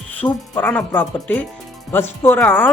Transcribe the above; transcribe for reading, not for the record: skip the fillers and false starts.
சூப்பரான property. Bus போகிற.